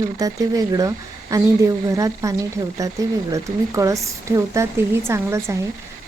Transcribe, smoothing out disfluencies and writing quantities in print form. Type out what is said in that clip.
ठेवता ते वेगळं आणि देवघरात पाणी ठेवता ते वेगळं. तुम्ही कळस ठेवता तेही चांगलंच आहे.